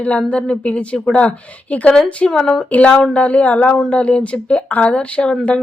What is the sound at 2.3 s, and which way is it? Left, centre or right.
Speech, centre.